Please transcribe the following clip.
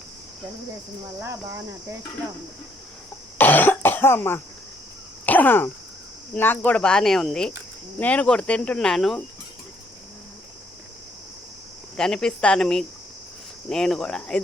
తెలుగుదేశం వల్ల బాగానే టేస్ట్గా ఉంది. అమ్మా, నాకు కూడా బాగానే ఉంది. నేను కూడా తింటున్నాను. కనిపిస్తాను మీకు నేను కూడా.